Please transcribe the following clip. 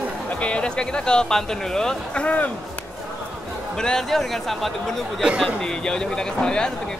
Oke, udah sekarang kita ke pantun dulu. Benar jauh dengan sampah bendung pujaan hati. Jauh-jauh kita ke Senayan untuk.